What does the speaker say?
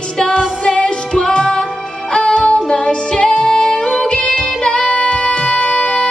Taflę szkła, a ona się ugina.